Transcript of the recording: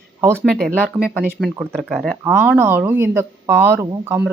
Housemate எல்லாருக்குமே punishment கொடுத்துருக்காரு. ஆனாலும் இந்த பாருவும்.